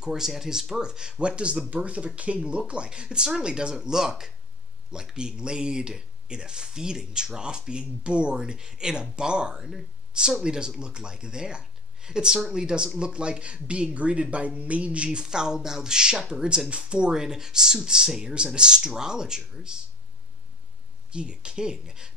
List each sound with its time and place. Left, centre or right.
0.0 s speech: centre
17.1 s speech: centre
21.1 s speech: right